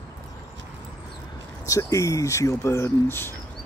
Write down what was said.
To ease your burdens.